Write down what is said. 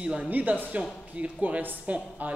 La nidation qui correspond à